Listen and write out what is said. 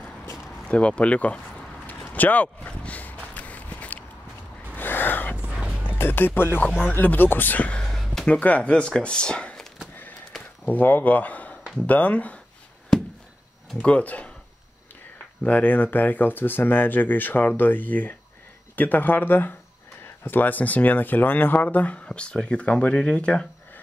Tai va, paliko. Čiau! Tai taip paliko man lipdukus. Nu ką, viskas. Logo done. Good. Dar einu perkelt visą medžiagą iš hardo į kitą hardą. Atlaisvinsim vieną kelioninį hardą. Apsitvarkyt kambarį reikia.